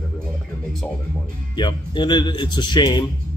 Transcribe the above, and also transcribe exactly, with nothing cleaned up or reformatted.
Everyone up here makes all their money. Yep, and it, it's a shame.